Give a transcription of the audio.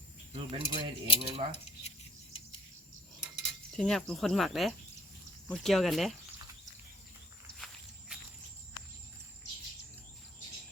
มึงเป็นผู้เฮ็ดเองแม่นบ่ ที่อยากเป็นคนหมักเด้ บ่เกี่ยวกันเด้